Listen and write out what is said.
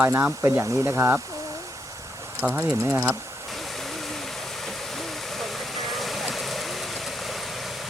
ายน้ำเป็นอย่างนี้นะครับ ตอนท่านเห็นไหมครับ